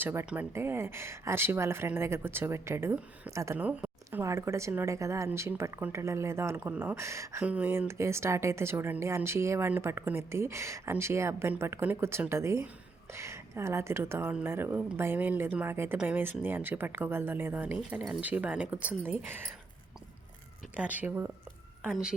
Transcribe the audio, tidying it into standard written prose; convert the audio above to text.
కూర్చోబెట్టమంటే హర్షి వాళ్ళ ఫ్రెండ్ దగ్గర కూర్చోబెట్టాడు అతను. వాడు కూడా చిన్నోడే కదా, అన్షిని పట్టుకుంటాడో లేదో అనుకున్నాం. ఎందుకే స్టార్ట్ అయితే చూడండి, అన్షియే వాడిని పట్టుకునిద్ది, అన్షియే అబ్బాయిని పట్టుకుని కూర్చుంటుంది. అలా తిరుగుతూ ఉన్నారు. భయం ఏం లేదు, మాకైతే భయం వేసింది అన్షి పట్టుకోగలదో లేదో అని. కానీ అన్షి బాగానే కూర్చుంది. అన్షి.